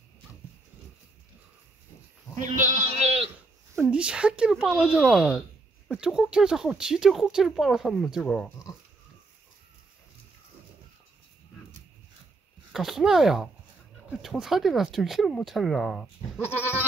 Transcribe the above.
니 새끼를 빨아줘라. 저 꼭지를 자꾸 지 저 꼭지를 빨아서 저거. 가수나야. 조사리가 정신을 못 차리나.